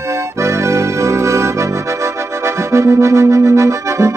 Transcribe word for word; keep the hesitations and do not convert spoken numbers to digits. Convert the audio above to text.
(no speech)